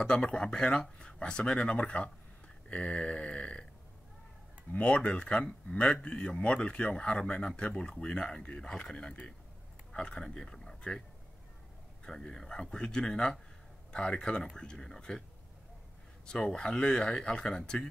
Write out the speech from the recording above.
Hadda marka waxaan bixinaa, waxaan sameynaynaa marka modelkan meg iyo modelkii waxaan rabnaa inaan tableka weynaa aan geyno halkan, inaan geyno halkan aan geyn rabnaa. Okay, halkan aan geynayna, waxaan ku xijinaynaa taarikadan aan ku xijinaynaa. Okay, so waxaan leeyahay halkan aan tegi.